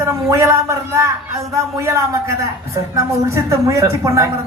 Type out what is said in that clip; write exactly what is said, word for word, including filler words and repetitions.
நம்ம முயலாம இருந்தா அதுதான் முயலாம கதை. நம்ம ஒரு விஷயத்தை முயற்சி பண்ணாம.